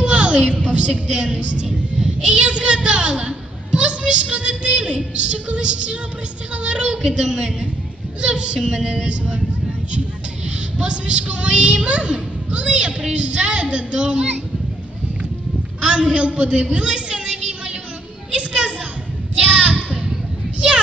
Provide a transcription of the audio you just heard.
Її в повсякденності. І я згадала посмішку дитини, що колись щиро простягала руки до мене, зовсім мене не знаючи. Посмішку моєї мами, коли я приїжджаю додому. Ангел подивилася на мій малюнок і сказала: "Дякую". Я